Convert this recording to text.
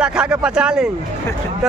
खा के पचा लें। तो।